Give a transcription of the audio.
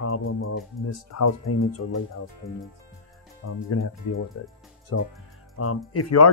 Problem of missed house payments or late house payments. You're going to have to deal with it. So if you are